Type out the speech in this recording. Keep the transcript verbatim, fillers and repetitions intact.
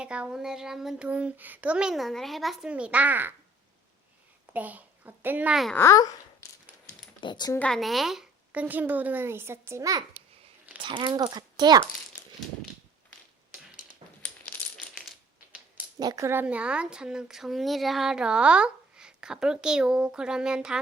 제가 오늘 한번 도, 도미노를 해봤습니다. 네, 어땠나요? 네, 중간에 끊긴 부분은 있었지만 잘한 것 같아요. 네, 그러면 저는 정리를 하러 가볼게요. 그러면 다음.